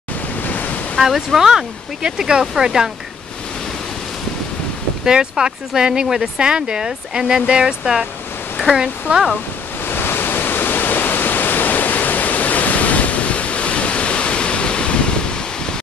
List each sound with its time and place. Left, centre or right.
0.4 s waves: left
0.9 s speech: centre
5.0 s speech: centre
9.8 s pink noise: left; by 15.7 s centre